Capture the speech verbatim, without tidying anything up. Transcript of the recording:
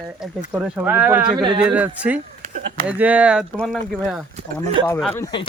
এক এক করে সবাইকে পরিচয় করে দিয়ে যাচ্ছি। এই যে তোমার নাম কি ভাইয়া? আমার নাম পাবেল।